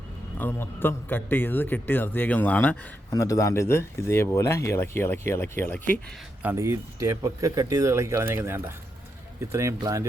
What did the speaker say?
അത് മൊത്തം കട്ട് ചെയ്ത് കെട്ടി നിർത്തിയേക്കുന്നതാണ്. എന്നിട്ട് താണ്ട് ഇത് ഇതേപോലെ ഇളക്കി ഇളക്കി ഇളക്കി ഇളക്കി താണ്ട് ഈ ടേപ്പൊക്കെ കട്ട് ചെയ്ത് ഇളക്കി കളഞ്ഞേക്കുന്നത് വേണ്ട. ഇത്രയും പ്ലാന്റ്.